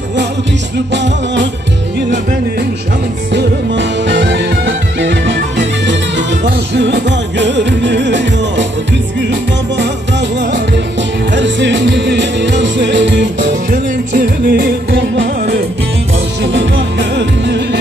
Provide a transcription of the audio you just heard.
Düştü bak yine benim şansıma. Karşıda görünüyor düzgün baba dağları. Ersinli bir yar sevdim kelepçeli kolları. Karşıda görünüyor.